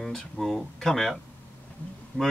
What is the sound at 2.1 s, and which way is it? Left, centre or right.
Speech, left.